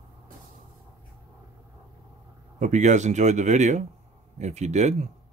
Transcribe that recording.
Hope you guys enjoyed the video. If you did,